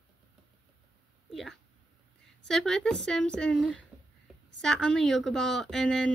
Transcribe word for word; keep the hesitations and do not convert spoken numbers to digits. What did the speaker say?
Yeah. So I played The Sims and sat on the yoga ball, and then